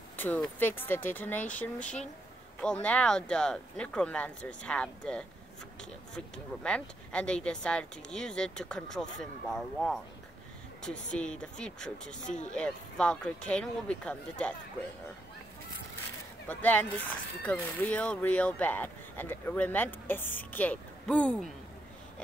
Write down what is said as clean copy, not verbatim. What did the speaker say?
To fix the detonation machine. Well, now the Necromancers have the freaking Remnant, and they decided to use it to control Finbar Wong, to see the future, to see if Valkyrie Kane will become the Deathbringer. But then this is becoming real, real bad, and the Remnant escaped. Boom!